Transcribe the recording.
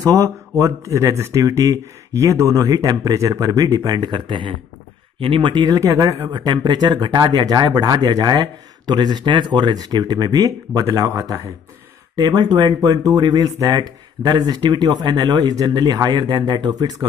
हो और रेजिस्टिविटी, ये दोनों ही टेम्परेचर पर भी डिपेंड करते हैं। यानी मटेरियल के अगर टेम्परेचर घटा दिया जाए, बढ़ा दिया जाए, तो रेजिस्टेंस और रेजिस्टिविटी में भी बदलाव आता है। Table 12.2 reveals that the resistivity of an alloy is generally higher than that of its।